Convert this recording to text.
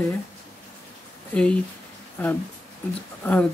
এই।